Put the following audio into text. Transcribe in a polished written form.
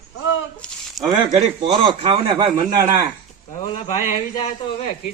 હવે ઘડીક પોરો ખાવ ને ભાઈ મંડાણા. ઓલા ભાઈ આવી જાય તો હવે.